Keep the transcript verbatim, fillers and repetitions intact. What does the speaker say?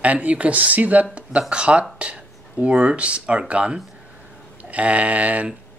And you can see that the cut words are gone, and